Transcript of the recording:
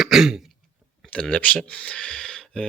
Ten lepszy.